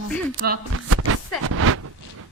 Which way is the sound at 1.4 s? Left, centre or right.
Right.